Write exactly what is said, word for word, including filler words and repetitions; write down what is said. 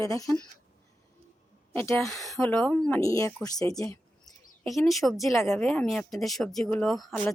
দেখেন, এটা হলো মানে ইয়ে করছে যে এখানে সবজি লাগাবে। আমি আপনাদের সবজিগুলো আল্লাহ।